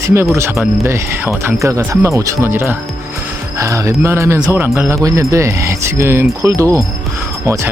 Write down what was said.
티맵으로 잡았는데 단가가 35,000원이라 웬만하면 서울 안 가려고 했는데 지금 콜도 잘.